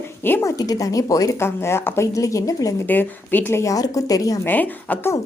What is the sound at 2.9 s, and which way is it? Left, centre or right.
Speech, left.